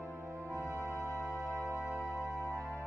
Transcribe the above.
(no speech)